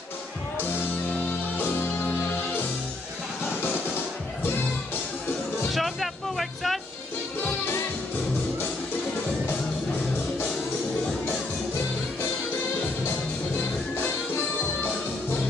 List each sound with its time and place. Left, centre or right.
0.6 s music: left
5.7 s music: centre
14.0 s music: left